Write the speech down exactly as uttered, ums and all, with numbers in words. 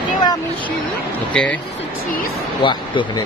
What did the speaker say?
Tiramisu. Oke. This is cheese. Wah, tuh nih.